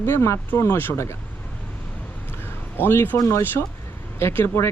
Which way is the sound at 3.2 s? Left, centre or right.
Left.